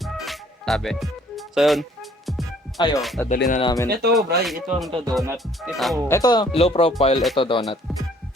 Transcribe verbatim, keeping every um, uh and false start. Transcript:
Sabi. So yun, Ayo. dadali na namin. Ito, Bray. Ito ang to donut. Ito. Ah, ito, low profile, ito donut.